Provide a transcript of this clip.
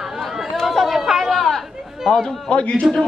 中秋节快乐！啊，預祝中。